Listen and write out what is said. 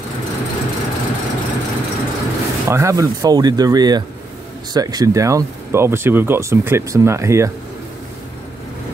I haven't folded the rear section down, but obviously we've got some clips and that here.